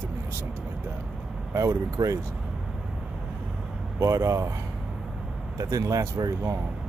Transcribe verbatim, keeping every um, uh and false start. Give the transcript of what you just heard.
Me or something like that. That would have been crazy. But uh, that didn't last very long.